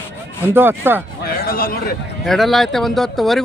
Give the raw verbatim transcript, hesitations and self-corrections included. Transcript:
ಒಂದು ಹತ್ತು. ಎರಡಲ್ಲ ನೋಡ್ರಿ. ಎರಡಲ್ಲ ಐತೆ, ಒಂದು ಹತ್ತು. ವರಿ.